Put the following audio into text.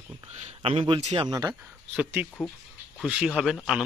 আমি বলছি আপনারা সত্যি খুব খুশি হবেন, আনন্দ।